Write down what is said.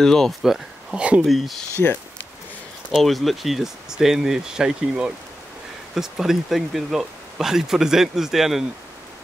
It off, but holy shit. I was literally just standing there shaking like, this bloody thing better not bloody put his antlers down and.